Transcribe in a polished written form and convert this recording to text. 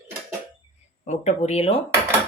முட்டை பொரியலும்.